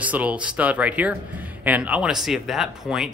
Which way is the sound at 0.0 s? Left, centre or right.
Centre.